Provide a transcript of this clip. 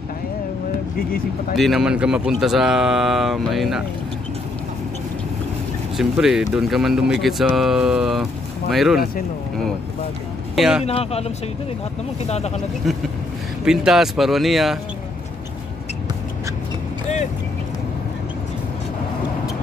Kaya, gigising pa tayo. Di naman ka mapunta sa mahina. Siyempre, doon ka man dumikit sa mayroon. Kasi no, Oo. Sabagay. Yeah. Hindi nakakaalam sa'yo dun eh. Lahat naman kilala ka na dun. Pintas, Parwania.